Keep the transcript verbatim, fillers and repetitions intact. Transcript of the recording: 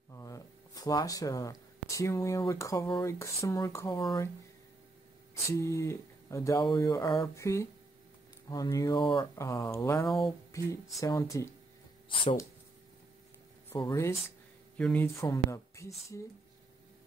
Uh, flash uh, TeamWin recovery, custom recovery, T W R P on your uh, Lenovo P seventy. So for this you need from the P C.